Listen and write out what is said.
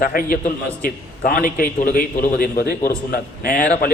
தஹிய்யத்துல் மஸ்ஜித் காணிக்கை தொழுகை தொழுவது என்பது ஒரு சுன்னத். நேராக பள்ளி.